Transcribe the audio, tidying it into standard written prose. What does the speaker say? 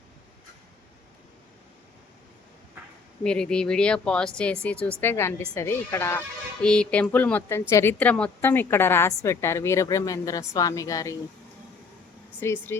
మీరు ఇది video pause చేసి చూస్తే కనిపిస్తుంది. ఇక్కడ ఈ టెంపుల్ మొత్తం చరిత్ర మొత్తం ఇక్కడ రాసి పెట్టారు. వీరబ్రహ్మేంద్ర స్వామి గారి శ్రీ శ్రీ.